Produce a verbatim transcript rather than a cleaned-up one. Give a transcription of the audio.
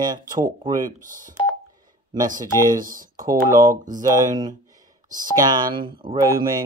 Talk groups, messages, call log, zone, scan, roaming.